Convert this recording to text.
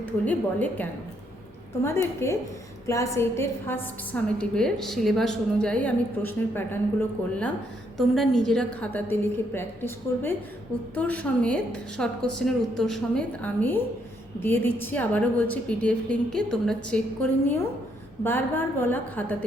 থলি বলে কেন? তোমাদেরকে ক্লাস 8-এর ফার্স্ট সামেটিভের সিলেবাস অনুযায়ী আমি প্রশ্নের প্যাটার্নগুলো করলাম। তোমরা নিজেরা খাতাতে লিখে প্র্যাকটিস করবে। উত্তর সমেত, শর্ট কোশ্চেনের উত্তর সমেত আমি দিয়ে দিচ্ছি। আবারও বলছি, পিডিএফ লিঙ্কে তোমরা চেক করে নিও। বারবার বলা, খাতাতে।